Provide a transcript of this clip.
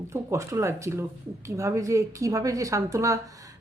খুব কষ্ট লাগছিল, কীভাবে যে সান্ত্বনা।